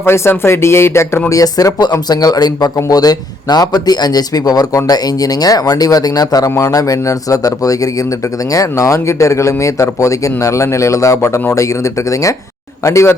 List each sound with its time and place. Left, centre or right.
0.0 s speech: left
1.3 s a man's voice: left